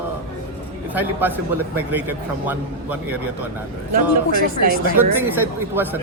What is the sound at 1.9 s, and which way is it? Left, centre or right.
A man's voice, centre.